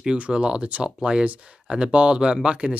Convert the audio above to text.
Disputes with a lot of the top players, and the board went back in the